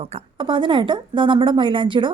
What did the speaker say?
നോക്കാം. അപ്പോൾ അതിനായിട്ട് നമ്മുടെ മൈലാഞ്ചിയുടെ